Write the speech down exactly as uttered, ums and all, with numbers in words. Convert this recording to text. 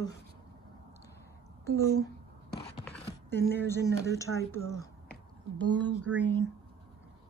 Blue. Then there's another type of blue green.